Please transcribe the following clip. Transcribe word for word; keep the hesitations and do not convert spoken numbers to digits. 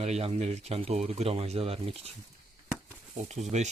Yem verirken doğru gramajda vermek için. otuz beş.